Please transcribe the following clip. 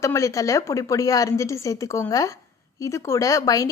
கொத்தமல்லி தழை பொடி பொடியாக அரிஞ்சிட்டு சேர்த்துக்கோங்க. இது கூட.